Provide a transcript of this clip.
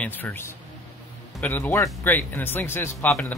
Transfers. But it'll work great in the SlingsX, pop into the